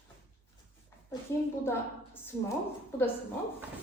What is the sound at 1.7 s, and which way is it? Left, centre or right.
Speech, centre.